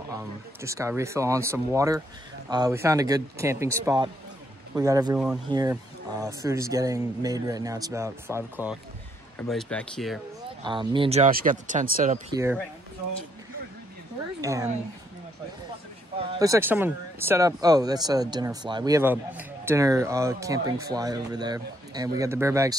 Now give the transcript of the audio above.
Just got a refill on some water. We found a good camping spot. We got everyone here. Food is getting made right now. It's about 5 o'clock. Everybody's back here. Me and Josh got the tent set up here. And looks like someone set up. Oh, that's a dinner fly. We have a dinner camping fly over there. And we got the bear bags.